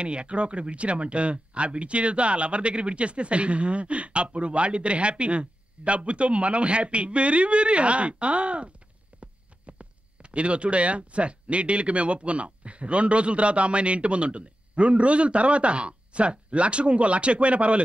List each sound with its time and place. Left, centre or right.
0.0 s speech: right